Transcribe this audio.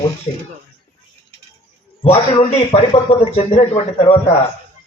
వచ్చి వాటి నుండి పరిపక్వత చెందినటువంటి తర్వాత.